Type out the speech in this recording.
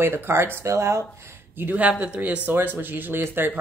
Way the cards fell out, you do have the Three of Swords, which usually is third